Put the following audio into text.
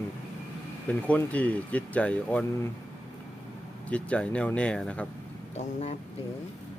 เป็นคนที่จิตใจอ่อน จิตใจแน่วแน่นะครับ ต้องนับเด้อ